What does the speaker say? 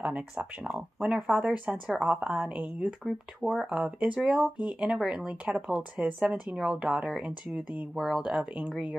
unexceptional. When her father sends her off on a youth group tour of Israel, he inadvertently catapults his 17-year-old daughter into the world of angry